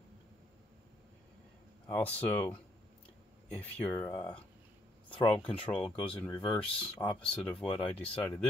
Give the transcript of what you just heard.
Also, if your throttle control goes in reverse, opposite of what I decided.